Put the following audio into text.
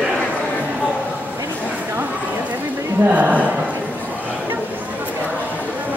Go.